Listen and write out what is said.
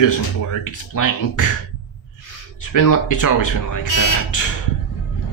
Doesn't work, it's blank. It's always been like that.